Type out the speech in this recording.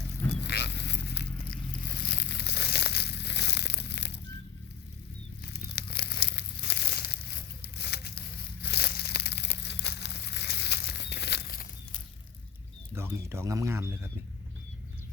ดอกนี้ดอกงามๆ เลยครับนี่